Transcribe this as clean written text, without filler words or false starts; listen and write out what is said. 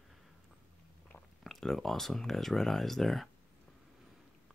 They look awesome. Guys, red eyes there.